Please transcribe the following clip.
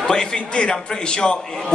But if it did, I'm pretty sure it